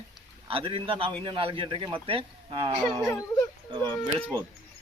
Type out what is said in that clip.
ಅದರಿಂದ ನಾವು ಇನ್ನೂ ನಾಲ್ಕು ಜನರಿಗೆ ಮತ್ತೆ ಬೆಳೆಸ್ಬೋದು.